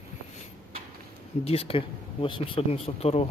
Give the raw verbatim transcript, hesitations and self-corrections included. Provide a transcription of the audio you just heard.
Диски вісімсот дев'яносто другого.